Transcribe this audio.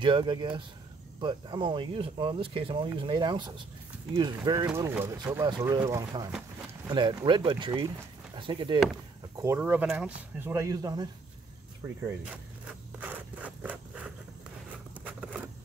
Jug, I guess. But I'm only using, well, in this case, I'm only using 8 ounces. I use very little of it, so it lasts a really long time. And that redbud tree, I think I did a quarter of an ounce is what I used on it. It's pretty crazy.